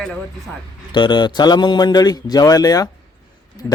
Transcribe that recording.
तर चला मग मंडळी, जेवायला या.